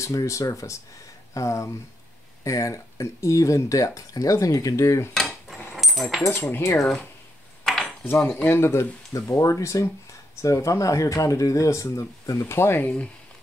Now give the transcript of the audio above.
Smooth surface and an even depth. And the other thing you can do, like this one here, is on the end of the board, you see? So if I'm out here trying to do this in the plane,